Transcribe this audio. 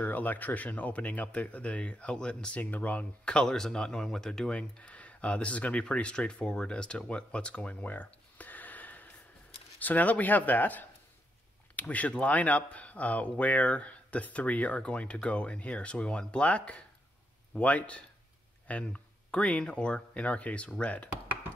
Electrician opening up the outlet and seeing the wrong colors and not knowing what they're doing. This is going to be pretty straightforward as to what's going where. So now that we have that, we should line up where the three are going to go in here. So we want black, white, and green, or in our case, red.